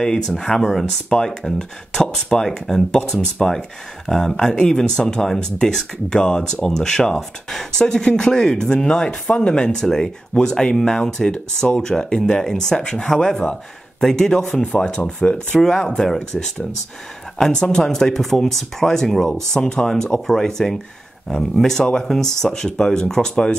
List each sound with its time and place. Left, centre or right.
0.0 s speech: centre
17.5 s speech: centre